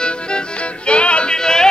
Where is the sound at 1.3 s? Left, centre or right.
Centre.